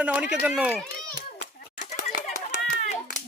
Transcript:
অনিকের জন্য।